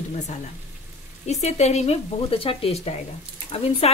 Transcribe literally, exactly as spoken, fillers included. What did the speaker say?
मसाला। इससे तहरी में बहुत अच्छा टेस्ट आएगा। अब इन सारे।